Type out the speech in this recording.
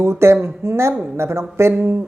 เต็มแน่นนะพี่น้องเป็น